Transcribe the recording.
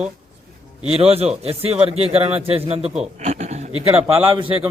ఈరోజు ఎస్సీ వర్గీకరణ చేసినందుకు ఇక్కడ పాలాభిషేకం.